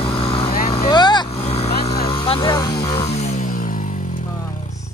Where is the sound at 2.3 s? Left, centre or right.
Centre.